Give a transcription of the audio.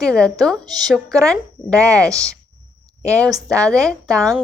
ശുക്രൻ ഡാഷ്. ഏ ഉസ്താദെ, താങ്കൾ.